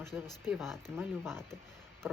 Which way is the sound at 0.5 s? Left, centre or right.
Centre.